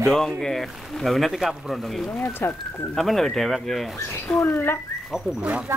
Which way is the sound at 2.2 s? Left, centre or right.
Left.